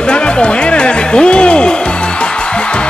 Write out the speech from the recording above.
Están las mujeres de mi tú?